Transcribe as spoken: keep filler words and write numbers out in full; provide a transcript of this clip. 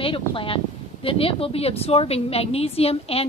Tomato plant, then it will be absorbing magnesium and